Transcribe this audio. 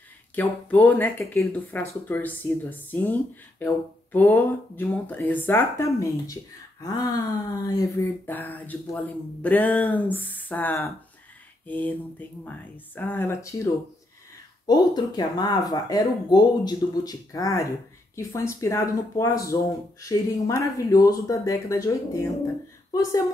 Que é o pó, né? Que é aquele do frasco torcido assim. É o pó de montanha. Exatamente. Ah, é verdade. Boa lembrança. É, não tem mais. Ah, ela tirou. Outro que amava era o Gold do Boticário, que foi inspirado no Poison, cheirinho maravilhoso da década de 80. Você é